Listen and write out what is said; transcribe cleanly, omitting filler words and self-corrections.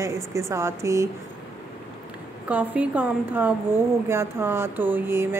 इसके साथ ही काफ़ी काम था वो हो गया था। तो ये मैं।